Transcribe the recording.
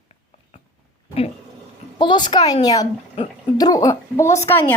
Полоскання.